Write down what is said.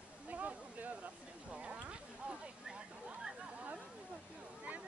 Bli överraskad.